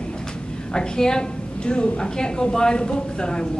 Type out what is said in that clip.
I can't go buy the book that I want.